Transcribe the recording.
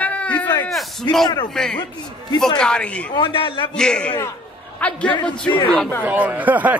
He's like, smoke man. He's like, Fuck out of here. On that level. Yeah. Like, I get what you mean by that.